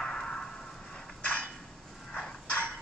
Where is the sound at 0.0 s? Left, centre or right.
Centre.